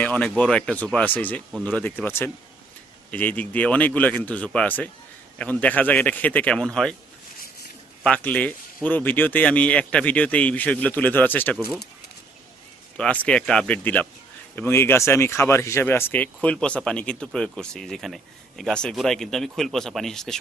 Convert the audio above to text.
অনেক বড় একটা ঝোপা আছে, এই যে বন্ধুরা দেখতে পাচ্ছেন, এই যে এই দিক দিয়ে অনেকগুলো কিন্তু ঝোপা আছে। এখন দেখা যাক এটা খেতে কেমন হয় পাকলে। পুরো ভিডিওতেই আমি একটা ভিডিওতে এই বিষয়গুলো তুলে ধরার চেষ্টা করব। তো আজকে একটা আপডেট দিলাম। এবং এই গাছে আমি খাবার হিসাবে আজকে খৈল পচা পানি কিন্তু প্রয়োগ করছি। যেখানে এই গাছের গোড়ায় কিন্তু আমি খৈল পচা পানি আজকে।